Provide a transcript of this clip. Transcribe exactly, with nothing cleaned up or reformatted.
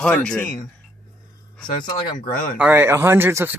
hundred. thirteen. So it's not like I'm growing. All right, a hundred subscribers.